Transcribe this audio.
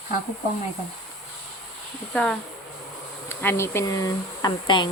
หาคู่กล้องใหม่ก่อน แล้วก็ อันนี้เป็นตำแตง